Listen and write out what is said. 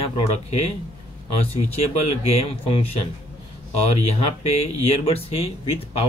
Product है switchable game function और यहाँ पे ईयरबड्स है विथ पावर।